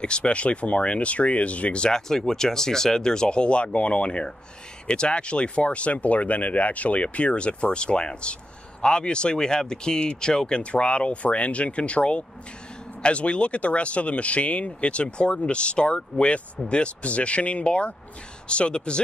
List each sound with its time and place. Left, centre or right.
0.0 s speech: left
1.9 s speech: centre